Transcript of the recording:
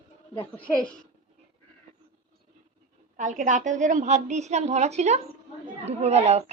দেখো শেষ। কালকে রাতেও যেরকম ভাত দিয়েছিলাম ধরা ছিল, দুপুরবেলাও।